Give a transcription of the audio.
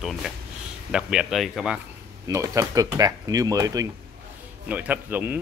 Tôn đẹp. Đặc biệt đây các bác, nội thất cực đẹp như mới tinh. Nội thất giống.